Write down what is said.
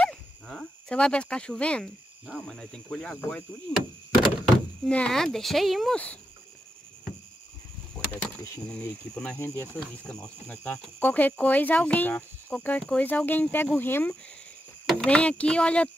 Hã? Você vai pescar chovendo? Não, mas nós temos que colher as boias tudinho. Não, deixa aí, moço. Cortar esse peixinho no meio aqui pra nós render essas iscas nossas, que nós tá Qualquer coisa alguém pega o remo, vem aqui, olha.